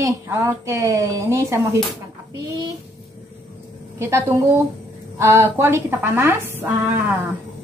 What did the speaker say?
Okey, ini saya mau hidupkan api. Kita tunggu kuali kita panas.